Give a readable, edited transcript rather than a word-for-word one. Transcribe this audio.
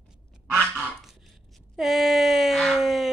Hey.